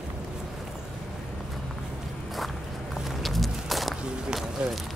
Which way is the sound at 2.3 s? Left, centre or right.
Centre.